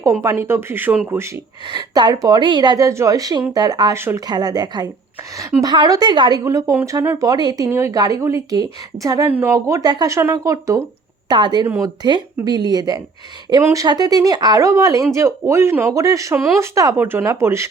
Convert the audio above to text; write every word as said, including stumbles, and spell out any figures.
Company তো ভীষণ খুশি। তারপরেই রাজা জয়সিং তার আসল খেলা দেখায়। ভারতে গাড়িগুলো পৌঁছানোর পরে তিনি ওই গাড়িগুলিকে যারা নগর দেখাশোনা করত তাদের মধ্যে বিলিয়ে দেন এবং সাথে তিনি আরও বলেন যে ওই নগরের সমস্ত আবর্জনা পরিষ্কার।